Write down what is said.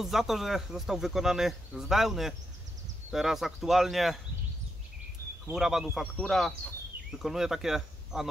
Za to, że został wykonany z wełny. Teraz aktualnie Chmura Manufaktura wykonuje takie.